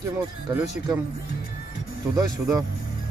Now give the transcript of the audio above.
Этим вот колесиком туда-сюда.